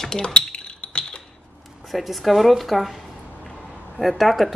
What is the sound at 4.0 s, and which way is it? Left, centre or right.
Speech, centre.